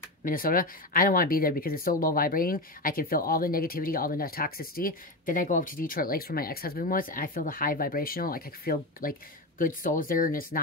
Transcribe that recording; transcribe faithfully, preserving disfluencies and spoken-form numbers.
Minnesota. I don't want to be there because it's so low vibrating. I can feel all the negativity, all the toxicity. Then I go up to Detroit Lakes where my ex-husband was, and I feel the high vibrational. Like I feel like good souls there, and it's not.